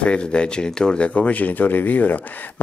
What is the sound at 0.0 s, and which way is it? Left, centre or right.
Speech, left.